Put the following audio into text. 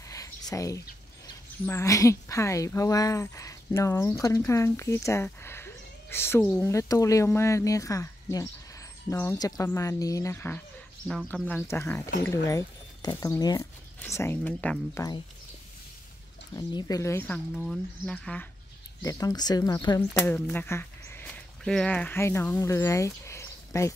ใส่ ไม้ไผ่เพราะว่าน้องค่อนข้างที่จะ สูงและโตเร็วมากเนี่ยค่ะเนี่ย น้องจะประมาณนี้นะคะน้องกำลังจะหาที่เลื้อยแต่ตรงเนี้ยใส่มันต่ำไป อันนี้ไปเลื้อยฝั่งโน้นนะคะ เดี๋ยวต้องซื้อมาเพิ่มเติมนะคะ เพื่อให้น้องเลื้อย ไป